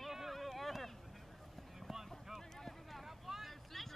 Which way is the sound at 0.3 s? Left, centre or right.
Centre.